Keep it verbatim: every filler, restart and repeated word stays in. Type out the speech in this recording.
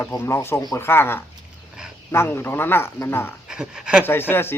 ผมลองทรงเปิดข้างอ่ะ นั่งอยู่ตรงนั้นน่ะนั่นน่ะ ใส่เสื้อสี